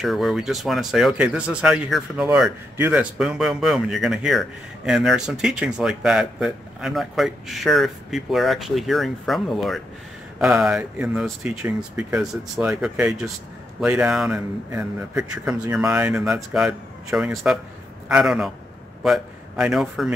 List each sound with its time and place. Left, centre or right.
0.0 s a man's voice: centre